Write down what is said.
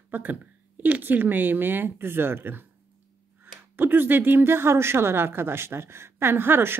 Bakın ilk ilmeğimi düz ördüm. Bu düz dediğimde haroşalar arkadaşlar. Ben haroşa.